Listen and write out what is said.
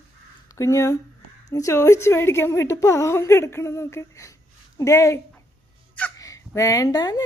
കുഞ്ഞു, നീ ചോദിച്ചു മേടിക്കാൻ പോയിട്ട് പാവം കിടക്കണം നോക്ക്. ഡേ, വേണ്ടാന്ന്.